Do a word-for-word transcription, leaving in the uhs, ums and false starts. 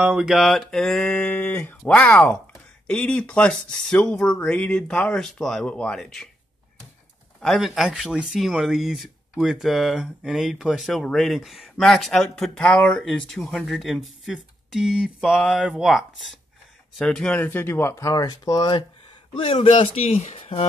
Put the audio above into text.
Uh, we got a, wow, eighty plus silver rated power supply. What wattage? I haven't actually seen one of these with uh, an eighty plus silver rating. Max output power is two hundred fifty-five watts. So two hundred fifty watt power supply. A little dusty. Uh,